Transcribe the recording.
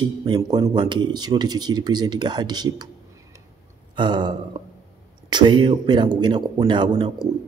Manya mukwano gwange, ekirooto ekyo kirepresentinga hardship, trial, okubeera nga ogenda kubonaabona.